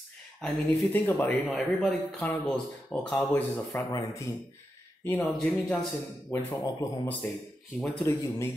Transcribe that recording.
I mean, if you think about it, everybody kind of goes, oh, Cowboys is a front-running team. Jimmy Johnson went from Oklahoma State. He went to the U, made